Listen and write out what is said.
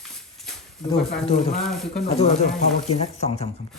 ดูกตัญญูมากซื้อขนม เอาตัว มาให้ พอกินสักสองสามคำ